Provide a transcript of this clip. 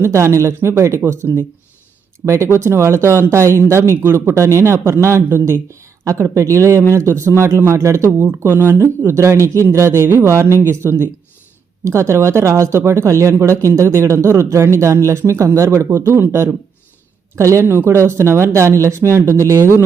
ధాన్యలక్ష్మి బయటకు వస్తుంది. బయటకు వచ్చిన వాళ్ళతో అంతా అయిందా మీ గుడుపుటని అని అపర్ణ అంటుంది. అక్కడ పెళ్లిలో ఏమైనా దురుసు మాటలు మాట్లాడితే ఊరుకోను అని రుద్రాణికి ఇందిరాదేవి వార్నింగ్ ఇస్తుంది. ఇంకా తర్వాత రాజుతో పాటు కళ్యాణ్ కూడా కిందకు దిగడంతో రుద్రాణి ధాన్యలక్ష్మి కంగారు పడిపోతూ ఉంటారు. కళ్యాణ్ నువ్వు కూడా వస్తున్నావా అని ధాన్యలక్ష్మి అంటుంది. లేదు,